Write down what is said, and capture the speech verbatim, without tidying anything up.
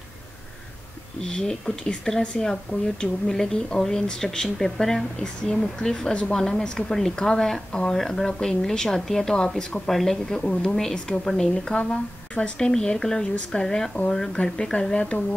ये कुछ इस तरह से आपको ये ट्यूब मिलेगी और ये इंस्ट्रक्शन पेपर है। इस ये मुख्तलिफ़ ज़ुबानों में इसके ऊपर लिखा हुआ है और अगर आपको इंग्लिश आती है तो आप इसको पढ़ लें, क्योंकि उर्दू में इसके ऊपर नहीं लिखा हुआ। First time hair colour use कर रहे हैं और घर पे कर रहे हैं तो वो।